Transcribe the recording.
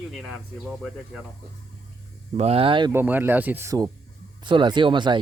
อยู่นี่น้ำสิบ่เบิดจักเทื่อเนาะ บ่เหมือนแล้วสิสูบโซลาร์เซลล์มาใส่